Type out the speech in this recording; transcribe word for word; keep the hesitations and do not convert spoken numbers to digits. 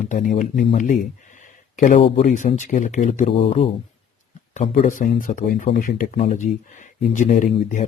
ನೀವು ನಿಮ್ಮಲ್ಲಿ ಕೆಲವೊಬ್ಬರು ಈ ಸಂಚಿಕೆಯಲ್ಲಿ ಕೇಳುತ್ತಿರುವವರು ಕಂಪ್ಯೂಟರ್ ಸೈನ್ಸ್ ಅಥವಾ information technology engineering ವಿದ್ಯಾರ್ಥಿ.